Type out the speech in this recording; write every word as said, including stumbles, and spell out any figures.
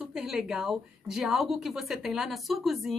Super legal de algo que você tem lá na sua cozinha.